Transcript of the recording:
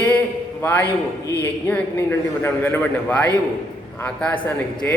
వాయువు, ఈ యజ్ఞాగ్ని నుండి వెలువడిన వాయువు ఆకాశానికి.